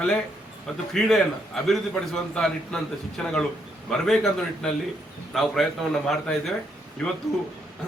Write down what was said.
ಕಲೆ ಮತ್ತು ಕ್ರೀಡೆಯನ್ನು ಅಭಿವೃದ್ಧಿಪಡಿಸುವಂತಹ ನಿಟ್ಟಿನಂಥ ಶಿಕ್ಷಣಗಳು ಬರಬೇಕಂತ ನಿಟ್ಟಿನಲ್ಲಿ ನಾವು ಪ್ರಯತ್ನವನ್ನು ಮಾಡ್ತಾ ಇದ್ದೇವೆ. ಇವತ್ತು.